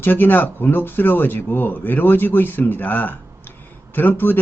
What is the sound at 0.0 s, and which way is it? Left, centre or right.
Speech, left.